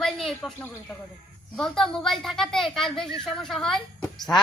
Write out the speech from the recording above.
Mobile নিয়ে প্রশ্ন করি তোকে। বলতো, মোবাইল থাকাতে কার বেশি সমস্যা হয়? স্যার।